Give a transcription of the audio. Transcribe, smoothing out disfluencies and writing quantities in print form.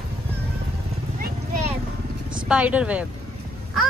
Spider web.